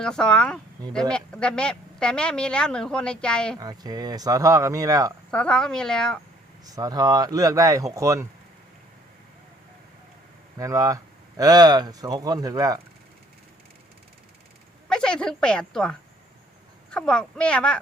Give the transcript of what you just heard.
กับสอง มีเบอร์ แต่แม่มีแล้วหนึ่งคนในใจ โอเคสอทอก็มีแล้ว สอทอก็มีแล้ว สอทอเลือกได้หกคนแม่นบ่เออหกคนถึงแล้ว ไม่ใช่ถึงแปดตัว เขาบอกแม่ว่า